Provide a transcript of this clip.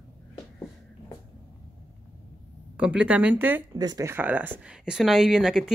Completamente despejadas. Es una vivienda que tiene